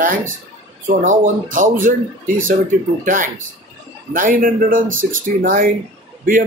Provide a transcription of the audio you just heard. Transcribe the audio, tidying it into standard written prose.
Tanks. So now 1000 T-72 tanks, 969 BM.